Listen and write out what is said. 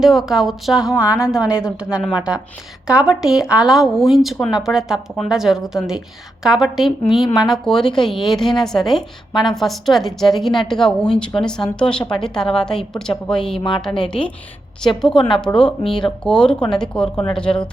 ఒక ఉత్సాహం, ఆనందం అనేది ఉంటుందన్నమాట. కాబట్టి అలా ఊహించుకున్నప్పుడే తప్పకుండా జరుగుతుంది. కాబట్టి మన కోరిక ఏదైనా సరే మనం ఫస్ట్ అది జరిగినట్టుగా ఊహించుకొని సంతోషపడి తర్వాత ఇప్పుడు చెప్పబోయే ఈ మాట అనేది చెప్పుకున్నప్పుడు మీరు కోరుకున్నది కోరుకున్నట్టు జరుగుతుంది.